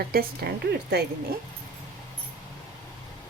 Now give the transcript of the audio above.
ತಟ್ಟೆ ಸ್ಟ್ಯಾಂಡು ಇಡ್ತಾಯಿದ್ದೀನಿ.